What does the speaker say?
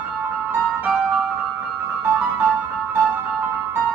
(no speech)